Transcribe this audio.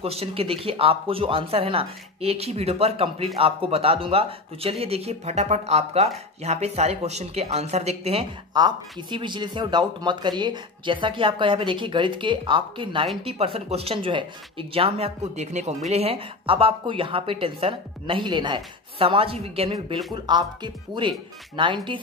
Question के देखिए आपको जो आंसर है ना एक ही वीडियो पर कंप्लीट आपको बता दूंगा। तो चलिए देखिए फटाफट आपका यहाँ पे सारे क्वेश्चन के आंसर देखते हैं। आप किसी भी जिले से हो डाउट मत करिए। जैसा कि आपका यहाँ पे देखिए गणित के आपके 90% क्वेश्चन जो है एग्जाम में आपको देखने को मिले हैं। अब आपको यहाँ पे टेंशन नहीं लेना है। सामाजिक विज्ञान में बिल्कुल आपके पूरे 90